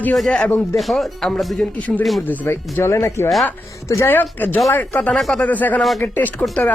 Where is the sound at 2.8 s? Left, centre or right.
Left.